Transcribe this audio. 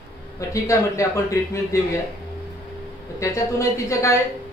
मग ठीक आहे म्हटले, आपण ट्रीटमेंट देऊया. त्याच्यातूनही तिचे काय.